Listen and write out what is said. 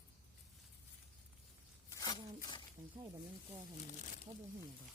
เพราะว่าของไทยบันยังกอทำไมเขาบ่หูดอก